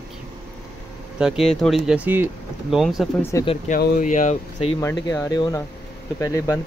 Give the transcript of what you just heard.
ताकि थोड़ी जैसी लॉन्ग सफ़र से करके आओ या सही मंड के आ रहे हो ना, तो पहले बंद।